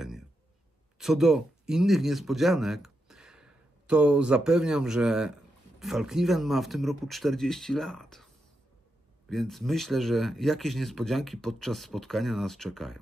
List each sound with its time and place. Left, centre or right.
0.9 s speech: centre
9.3 s speech: centre